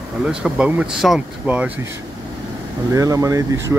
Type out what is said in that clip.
Hulle is gebou met sand basies. Dan lê hulle maar net hier so.